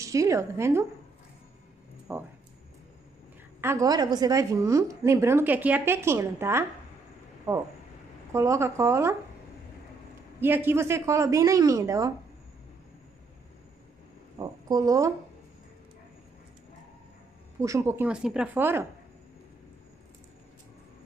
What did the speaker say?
Pastilha, ó, tá vendo? Ó. Agora, você vai vir, lembrando que aqui é a pequena, tá? Ó, coloca a cola. E aqui você cola bem na emenda, ó. Ó, colou. Puxa um pouquinho assim pra fora, ó.